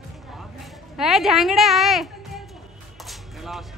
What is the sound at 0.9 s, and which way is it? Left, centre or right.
A woman's voice, centre.